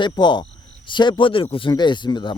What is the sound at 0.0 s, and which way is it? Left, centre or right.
Speech, centre.